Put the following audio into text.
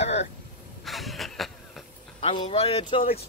Ever. I will run it until it explodes.